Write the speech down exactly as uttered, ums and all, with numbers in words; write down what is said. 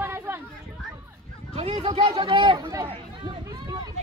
Johnny, it's okay, Johnny.